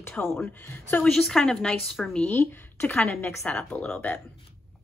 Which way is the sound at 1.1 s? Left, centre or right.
Centre.